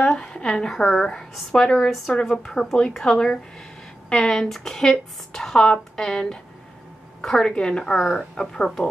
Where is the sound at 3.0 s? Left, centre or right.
Centre.